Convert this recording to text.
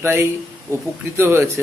উপকৃত হয়েছে।